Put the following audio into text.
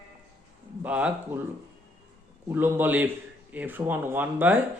বা কুলম্ব বল F, F সমান 1 by.